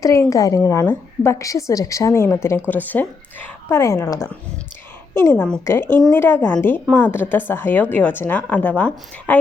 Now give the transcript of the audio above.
ഇത്രയും കാര്യങ്ങളാണ് ഭക്ഷ്യസുരക്ഷാ നിയമത്തിനെക്കുറിച്ച് പറയാനുള്ളത്. ഇനി നമുക്ക് ഇന്ദിരാഗാന്ധി മാതൃത്വ സഹയോഗ് യോജന അഥവാ